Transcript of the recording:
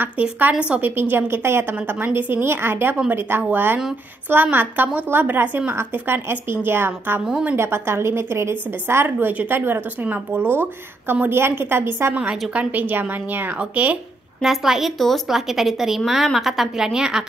Aktifkan Shopee Pinjam kita ya teman-teman. Di sini ada pemberitahuan, selamat, kamu telah berhasil mengaktifkan SPinjam. Kamu mendapatkan limit kredit sebesar 2.250.000. Kemudian kita bisa mengajukan pinjamannya, oke? Nah, setelah itu, setelah kita diterima, maka tampilannya akan